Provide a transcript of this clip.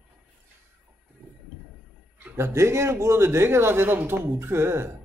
야, 4개를 물었는데 4개 다 대답 못하면 어떡해.